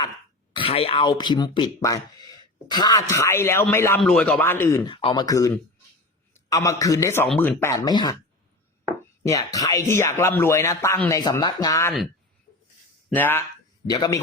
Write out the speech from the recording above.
ใครเอาพิมพ์ปิดไป ถ้าใช้แล้วไม่ร่ำรวยกว่าบ้านอื่น เอามาคืน เอามาคืนได้28,000ไม่หัก เนี่ย ใครที่อยากร่ำรวยนะ ตั้งในสำนักงาน นะฮะเดี๋ยวก็มี